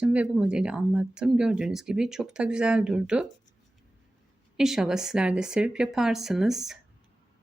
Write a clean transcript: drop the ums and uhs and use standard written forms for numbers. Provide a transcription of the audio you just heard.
Ve bu modeli anlattım. Gördüğünüz gibi çok da güzel durdu. İnşallah sizler de sevip yaparsınız.